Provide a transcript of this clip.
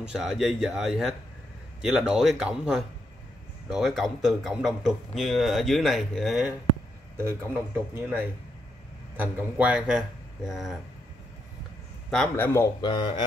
Sợ dây dợ gì hết, chỉ là đổi cái cổng thôi, đổi cái cổng từ cổng đồng trục như ở dưới này, từ cổng đồng trục như thế này thành cổng quang ha. 801.